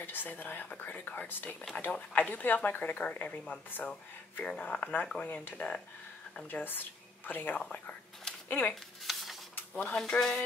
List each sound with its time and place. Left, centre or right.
0.0 s speech: left
9.0 s a sound: centre
9.8 s speech: centre